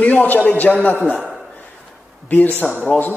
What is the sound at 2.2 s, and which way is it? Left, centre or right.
Speech, left.